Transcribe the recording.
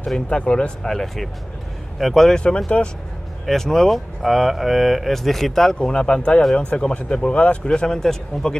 30 colores a elegir. El cuadro de instrumentos es nuevo, es digital, con una pantalla de 11,7 pulgadas. Curiosamente es un poquito